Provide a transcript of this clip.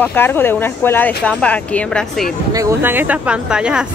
A cargo de una escuela de samba aquí en Brasil. Me gustan estas pantallas.